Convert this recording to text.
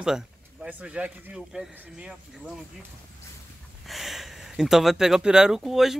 Vai sujar aqui o pé de cimento, de lama aqui. Então vai pegar o pirarucu hoje.